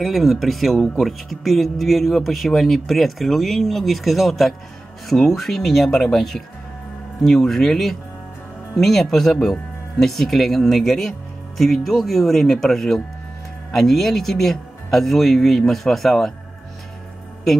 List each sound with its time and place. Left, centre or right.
0.0 s speech: centre